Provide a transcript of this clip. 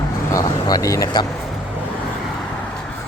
อ๋อสวัสดีนะครับ